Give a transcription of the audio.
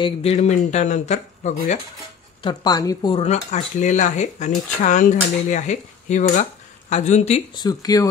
1-1.5 मिनिटानंतर बघूया. तर पाणी पूर्ण आटलेलं आहे आणि छान झालेले आहे. ही बघा, अजून ती सुकी.